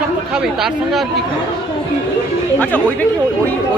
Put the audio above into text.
তো খাবেই, তার সঙ্গে আর কি খাবে? আচ্ছা, ওইটা কি ওই?